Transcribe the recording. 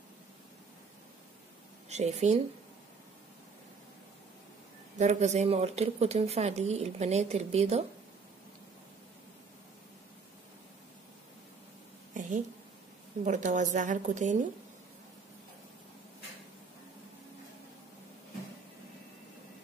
شايفين درجة زي ما قلت لكم تنفع للبنات البيضة اهي. برضه اوزعها لكم تاني.